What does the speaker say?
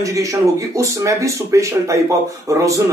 Conjugation होगी उसमें भी special type of.